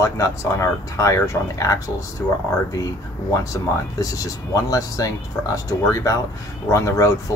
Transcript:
Lug nuts on our tires or on the axles to our RV once a month. This is just one less thing for us to worry about. We're on the road full.